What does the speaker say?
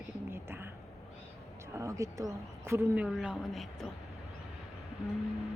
입니다. 저기 또 구름이 올라오네 또.